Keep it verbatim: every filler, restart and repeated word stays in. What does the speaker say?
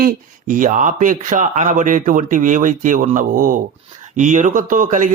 ఈ ఆపేక్ష అనబడేటువంటివి ఏవైతే ఉన్నవో, ఈ ఎరుకతో కలిగే.